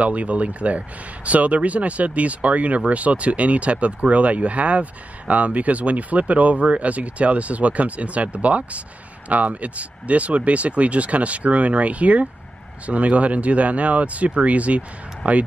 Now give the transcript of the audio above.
I'll leave a link there. So the reason I said these are universal to any type of grill that you have, because when you flip it over, as you can tell, this is what comes inside the box. This would basically just kind of screw in right here. So let me go ahead and do that now. It's super easy. All you